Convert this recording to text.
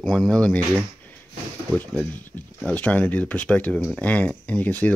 1 millimeter, which I was trying to do the perspective of an ant, and you can see the